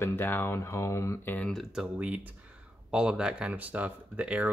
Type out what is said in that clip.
And down, home, end, delete, all of that kind of stuff. The arrow.